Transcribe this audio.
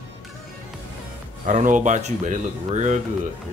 I don't know about you, but it looked real good.